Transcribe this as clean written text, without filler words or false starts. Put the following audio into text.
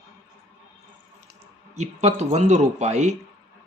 21 ರೂಪಾಯಿ.